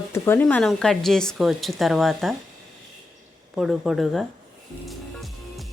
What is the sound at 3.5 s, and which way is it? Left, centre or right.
Speech, centre.